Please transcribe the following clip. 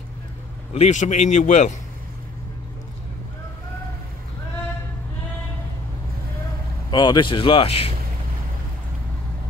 Leave something in your will. Oh, this is lush.